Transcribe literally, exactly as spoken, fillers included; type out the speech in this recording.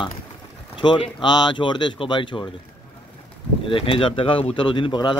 छोड़, हाँ छोड़ दे इसको, बाहर छोड़ दे। ये देखें, जर्दे का कबूतर उस दिन पकड़ा था।